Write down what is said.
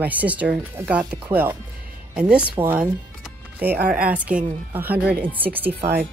My sister got the quilt. And this one, they are asking $165.